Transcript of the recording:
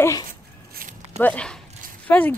But surprising.